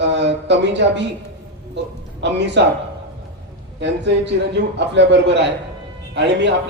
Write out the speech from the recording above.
तमीजाबी अम्मीसाब यांचे चिरंजीव आपल्या बरोबर आहे आणि मी आपल्या.